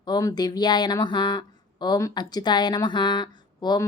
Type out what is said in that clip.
ఓం దివ్యాయ నమః. ఓం అచ్యుతాయ నమః. ఓం.